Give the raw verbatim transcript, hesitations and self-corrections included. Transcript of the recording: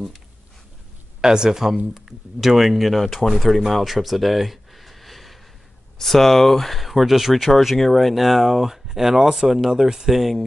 As if I'm doing, you know, twenty, thirty mile trips a day. So we're just recharging it right now. And also another thing.